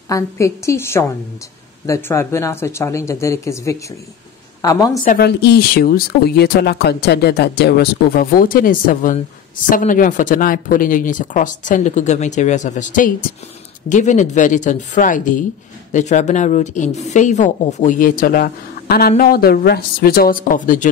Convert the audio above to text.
And petitioned the tribunal to challenge Adeleke's victory. Among several issues, Oyetola contended that there was overvoting in 749 polling units across 10 local government areas of the state. Giving its verdict on Friday, the tribunal ruled in favor of Oyetola and annulled the rest results of the